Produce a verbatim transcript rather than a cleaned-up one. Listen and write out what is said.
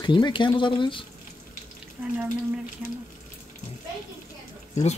Can you make candles out of this? I know, I've never made a candle. Bacon candle. This